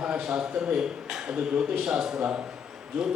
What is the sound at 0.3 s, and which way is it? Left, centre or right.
A man's voice, centre.